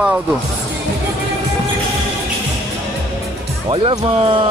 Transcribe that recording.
Olha o Evandro.